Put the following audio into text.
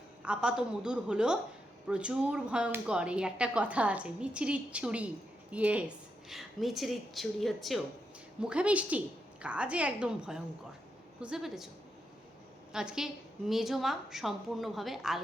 আপাত মধুর হলেও প্রচুর ভয়ঙ্কর, এই একটা কথা আছে, মিছরির ছুরি। ইয়েস, মিছরির ছুরি হচ্ছে ও। মুখে মিষ্টি, কাজে একদম ভয়ঙ্কর, বুঝতে পেরেছ? আজকে মেজমা সম্পূর্ণভাবে।